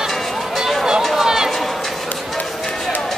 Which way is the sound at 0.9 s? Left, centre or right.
Right.